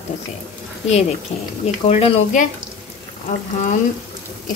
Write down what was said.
से। ये देखें, ये गोल्डन हो गया। अब हम।